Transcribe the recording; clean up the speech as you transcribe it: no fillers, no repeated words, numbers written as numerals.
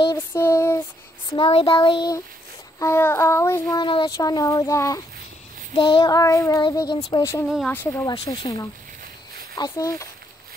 Davises, Smelly Belly. I always want to let y'all know that they are a really big inspiration and y'all should go watch their channel. I think.